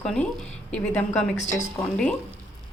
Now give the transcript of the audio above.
ఈ విధంగా మిక్స్ చేసుకోండి.